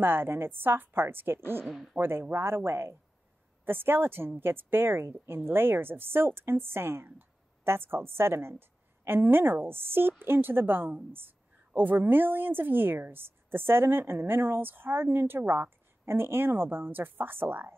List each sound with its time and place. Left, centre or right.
0.0 s a woman's voice: right